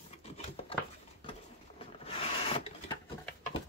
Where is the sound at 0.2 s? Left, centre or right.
Centre.